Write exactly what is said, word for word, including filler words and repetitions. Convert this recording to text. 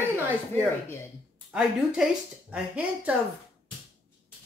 Very nice beer. Very good. I do taste a hint of.